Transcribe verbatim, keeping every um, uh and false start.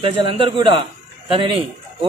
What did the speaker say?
ప్రజలందరూ కూడా తనని.